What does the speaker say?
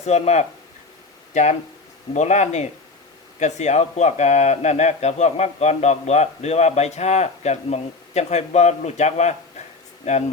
ส่วนมาก จานโบราณนี่ ก็สิเอาพวกนั่นนะกับพวกมังกรดอกบัว หรือว่าใบชาก็มองจังค่อยบ่รู้จักว่า อัน